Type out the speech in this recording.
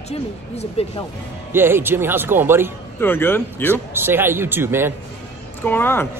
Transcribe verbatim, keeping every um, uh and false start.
Jimmy, he's a big help. Yeah, hey Jimmy, how's it going, buddy? Doing good. You? Say hi to YouTube, man. What's going on?